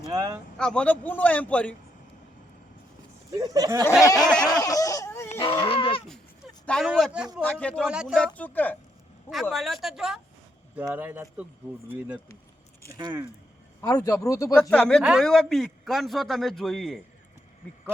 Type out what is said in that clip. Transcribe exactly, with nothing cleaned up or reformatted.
આ મને ભૂંડ હોય એમ પડ્યું. તારું હતું આ ખેતરમાં ભૂંડ જ છું કે? આ બોલો તો જો. ધરાયલા તો ગોડવે નતું. હારું જબરું તો પછી તો તમે જોયું હોય બીકન છો, તમે જોઈએ બીકન.